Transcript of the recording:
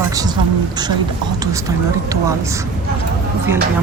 Jak się z wami przejdę. O, tu jest ten Rituals. Uwielbiam.